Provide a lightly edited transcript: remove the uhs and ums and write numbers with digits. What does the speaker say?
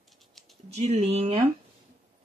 De linha.